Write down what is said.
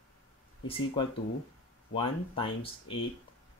is equal to 1 times 8.